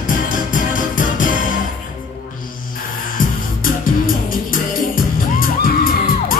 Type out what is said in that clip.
Getting ready, getting ready.